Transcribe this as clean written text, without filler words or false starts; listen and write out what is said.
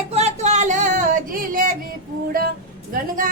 कोतवाल जिलेबी पुढं गणगा.